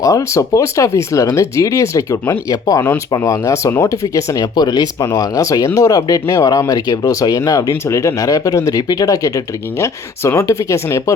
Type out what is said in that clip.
Also post ஆஃபீஸ்லேருந்து GDS recruitment எப்போ announce பண்ணுவாங்க? ஸோ நோட்டிஃபிகேஷன் எப்போ ரிலீஸ் பண்ணுவாங்க? ஸோ எந்த ஒரு அப்டேட்டுமே வராமல் இருக்கே ப்ரோ. ஸோ என்ன அப்படின்னு சொல்லிட்டு நிறைய பேர் வந்து ரிப்பீட்டடாக கேட்டுட்ருக்கீங்க. ஸோ நோட்டிஃபிகேஷன் எப்போ